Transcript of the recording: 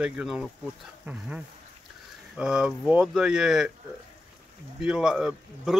Regionalnog puta. Voda je bila brzo.